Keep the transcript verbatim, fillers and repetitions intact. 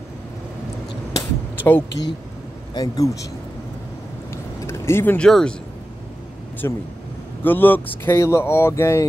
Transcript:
Toki, and Gucci. Even Jersey, to me. Good looks, Kayla, all game.